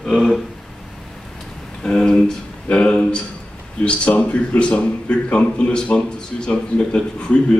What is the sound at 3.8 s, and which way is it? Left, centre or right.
A man's voice, left.